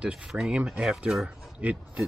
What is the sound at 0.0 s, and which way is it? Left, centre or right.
A man's voice, centre.